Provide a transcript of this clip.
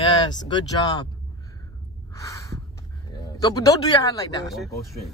Yes, good job. Yeah, don't do your hand like that. Go straight.